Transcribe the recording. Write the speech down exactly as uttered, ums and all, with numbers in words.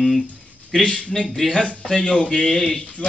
कृष्ण गृहस्थ योगेश्वर।